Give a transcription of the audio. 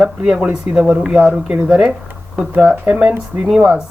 ಜನಪ್ರಿಯಗೊಳಿಸಿದವರು ಯಾರು ಕೇಳಿದರೆ ಉತ್ತರ MN Srinivas.